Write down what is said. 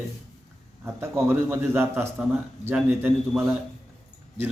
आता काँग्रेसमध्ये जात असताना ज्या नेत्यांनी तुम्हाला